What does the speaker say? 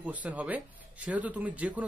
question হবে, সেহেতু তুমি যে কোনো